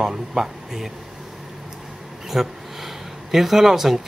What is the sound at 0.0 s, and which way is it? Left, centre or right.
Speech, centre.